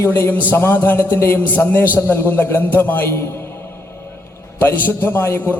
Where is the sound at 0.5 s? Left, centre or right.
Left.